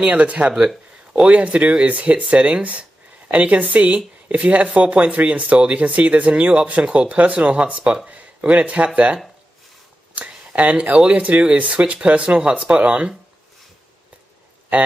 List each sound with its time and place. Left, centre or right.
0.0 s speech: right